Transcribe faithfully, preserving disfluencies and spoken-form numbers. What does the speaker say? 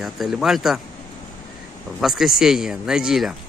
Отель «Мальта». Воскресенье, неділя.